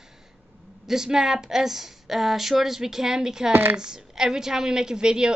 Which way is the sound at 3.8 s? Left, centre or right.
Centre.